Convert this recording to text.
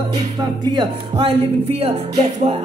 It's not clear. I live in fear, that's why.